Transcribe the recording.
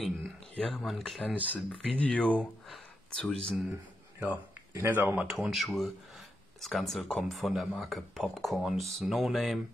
Hier mal ein kleines Video zu diesen, ja, ich nenne es einfach mal Turnschuhe. Das Ganze kommt von der Marke Popcorns No Name.